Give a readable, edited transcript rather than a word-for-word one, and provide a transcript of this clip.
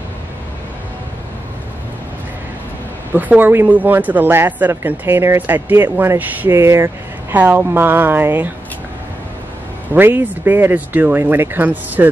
Before we move on to the last set of containers, I did want to share how my raised bed is doing when it comes to